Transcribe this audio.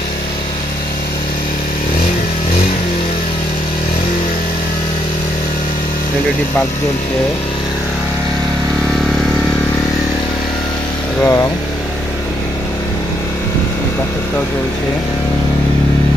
LED bulb জ্বলছে এবং এই পাশেরটাও জ্বলছে।